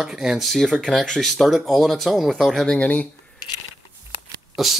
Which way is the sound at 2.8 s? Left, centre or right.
Left.